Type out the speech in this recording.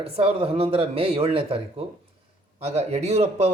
2011ರ ಮೇ 7ನೇ ತಾರೀಕು ಆಗ ಯಡಿಯೂರಪ್ಪ.